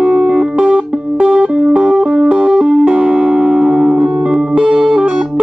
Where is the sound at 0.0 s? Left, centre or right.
Right.